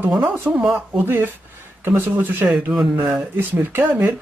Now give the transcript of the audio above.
هنا، ثم أضيف كما سوف تشاهدون اسمي الكامل.